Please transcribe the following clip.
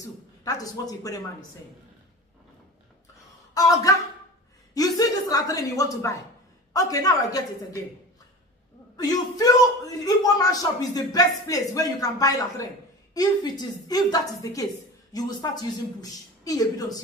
Soup. That is what Ikwerre man is saying. Oga, you see this latrine you want to buy? Okay, now I get it again. You feel Igbo man shop is the best place where you can buy latrine. If that is the case, you will start using bush. Ihe bido.